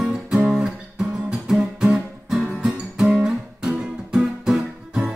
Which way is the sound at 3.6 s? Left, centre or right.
Centre.